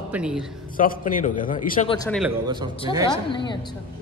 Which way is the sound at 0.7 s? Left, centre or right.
Left.